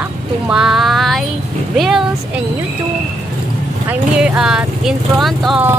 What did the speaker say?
To my Reels and YouTube. I'm here at in front of